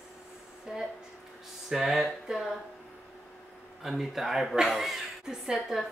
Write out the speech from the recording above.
Set. Set. The. Underneath the eyebrows. To set the.